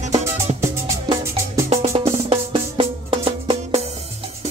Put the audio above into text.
(no speech)